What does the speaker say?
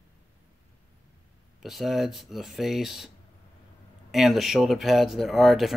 Besides the face and the shoulder pads, there are different